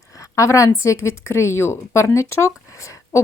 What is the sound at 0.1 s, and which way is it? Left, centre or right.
Speech, left.